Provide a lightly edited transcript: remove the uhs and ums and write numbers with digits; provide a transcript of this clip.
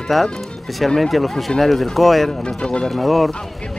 Especialmente a los funcionarios del COER, a nuestro gobernador.